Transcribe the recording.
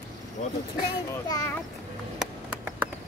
बहुत अच्छा।